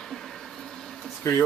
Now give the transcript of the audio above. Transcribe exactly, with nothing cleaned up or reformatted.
Screw.